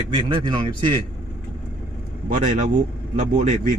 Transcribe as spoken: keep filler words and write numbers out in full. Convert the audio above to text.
ขวิ่งเด้อพี่น้อง FC บ่ได้ระบุระบุเลขวิ่ง.